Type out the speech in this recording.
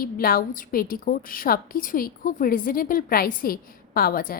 Blouse, petticoat সব কিছুই খুব রিজনেবল প্রাইসে পাওয়া যায়।